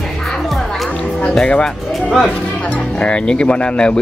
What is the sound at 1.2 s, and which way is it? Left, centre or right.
Music, centre.